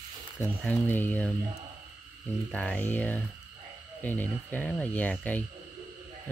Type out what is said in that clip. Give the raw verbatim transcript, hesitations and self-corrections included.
Cần thân thì hiện tại cây này nó khá là già cây.